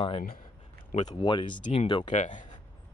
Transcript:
With what is deemed okay.